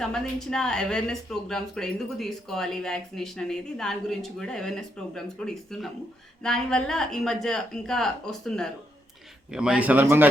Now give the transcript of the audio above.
సంబంధించిన awareness programmes కూడా, ఎందుకు తీసుకోవాలి వ్యాక్సినేషన్ అనేది, దాని గురించి కూడా అవేర్నెస్ ప్రోగ్రామ్స్ కూడా ఇస్తున్నాము. దానివల్ల ఈ మధ్య ఇంకా వస్తున్నారు. ఈ సందర్భంగా.